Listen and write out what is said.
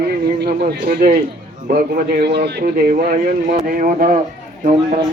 नमस्ते भगवते वासुदेवाय नमः. देवता.